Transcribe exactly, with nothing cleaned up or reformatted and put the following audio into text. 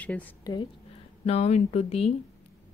Stitch. Now into the